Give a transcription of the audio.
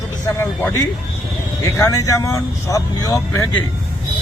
Constitutional body, এখানে যেমন সব নিয়ম ভেঙে।